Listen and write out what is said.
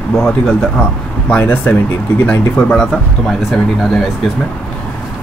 बहुत ही गलत है, हाँ -17, क्योंकि 94 बड़ा था तो -17 आ जाएगा इस केस में।